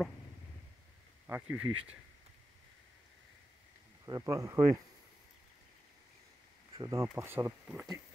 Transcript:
Olha que vista. Foi. Deixa eu dar uma passada por aqui.